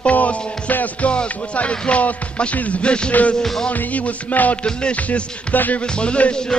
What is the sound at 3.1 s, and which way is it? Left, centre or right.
Music, left.